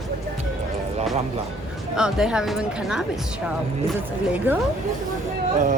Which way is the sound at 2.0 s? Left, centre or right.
Centre.